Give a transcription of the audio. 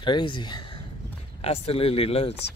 Crazy. Absolutely loads.